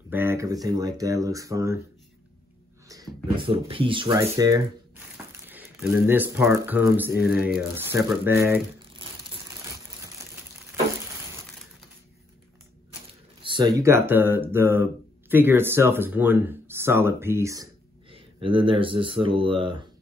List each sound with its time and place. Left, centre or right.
0.1 s speech: centre
2.9 s a sound: centre
3.4 s speech: right; by 8.6 s centre
13.4 s speech: right